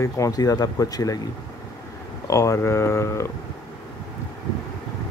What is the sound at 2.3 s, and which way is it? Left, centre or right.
Speech, left.